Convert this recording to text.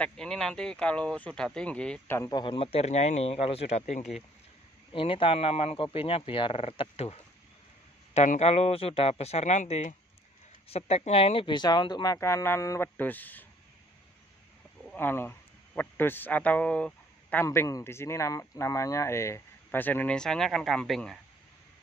Ini nanti kalau sudah tinggi dan pohon metirnya ini kalau sudah tinggi, ini tanaman kopinya biar teduh. Dan kalau sudah besar nanti steknya ini bisa untuk makanan wedhus, wedhus atau kambing. Di sini namanya bahasa Indonesianya kan kambing.